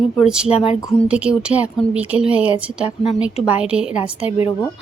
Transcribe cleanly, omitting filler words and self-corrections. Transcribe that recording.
পড়েছিলাম আর ঘুম থেকে উঠে এখন বিকেল হয়ে গেছে, তো এখন আমরা একটু বাইরে রাস্তায় বেরোবো।